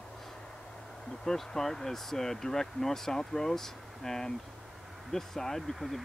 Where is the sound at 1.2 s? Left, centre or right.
Centre.